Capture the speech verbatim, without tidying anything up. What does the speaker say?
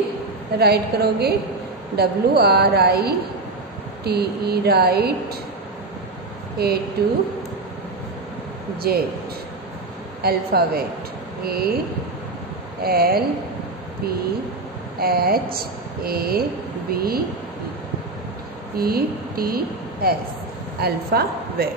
Right करोगे W R I T E write A to Z alphabet A L P H A B E T S alphabet.